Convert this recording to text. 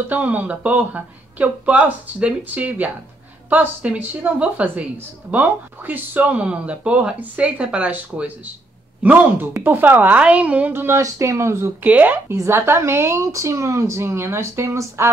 Tão mão da porra que eu posso te demitir, viado. Posso te demitir? Não vou fazer isso, tá bom? Porque sou uma mão da porra e sei separar as coisas. Imundo! E por falar em mundo, nós temos o quê? Exatamente, imundinha. Nós temos a